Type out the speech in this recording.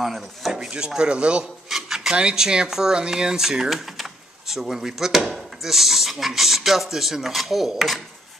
On, it'll We just put a little tiny chamfer on the ends here, so when we put this, when we stuff this in the hole,